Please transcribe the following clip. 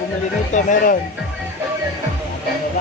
Bumili rito, meron.